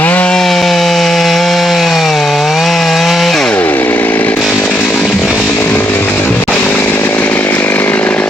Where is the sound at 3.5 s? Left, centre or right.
Left.